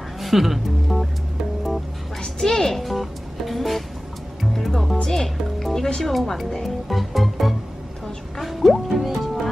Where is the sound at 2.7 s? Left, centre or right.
Centre.